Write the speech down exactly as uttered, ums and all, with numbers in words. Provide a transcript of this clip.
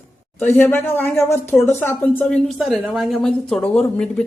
तर हे बघा, वांग्यावर थोडंसं आपण चवीनुसार आहे ना, वांग्यामध्ये थोडं वर मीठ बीट.